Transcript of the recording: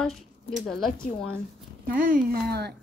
You're the lucky one. No, I'm not.